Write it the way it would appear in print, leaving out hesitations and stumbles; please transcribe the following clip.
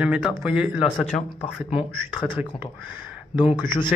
Étape, vous voyez, là ça tient parfaitement, je suis très très content. Donc je sais.